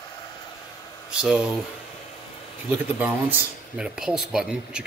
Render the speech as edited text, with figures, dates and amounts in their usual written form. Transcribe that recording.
So if you look at the balance, I made a pulse button, which you